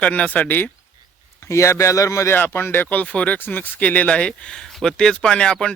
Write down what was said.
करण्यासाठी या बॅलरमध्ये आपण डेकॉल 4X mix केलेलं आहे व तेच पाणी आपण.